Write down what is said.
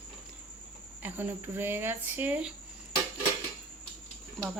এখন একটু রয়ে গেছে। বাবা।